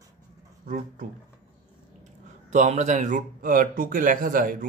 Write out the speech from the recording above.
Root two. তো আমরা জানি রুট টুকে লেখা যায়।